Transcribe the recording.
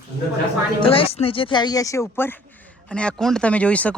તો ગાઈસ, નીચેથી આવી ગયા છે ઉપર અને આ કુંડ તમે જોઈ શકો.